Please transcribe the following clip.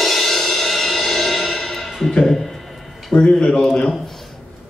Okay, we're hearing it all now.